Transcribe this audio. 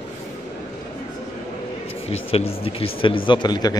Декристаллизатор или как.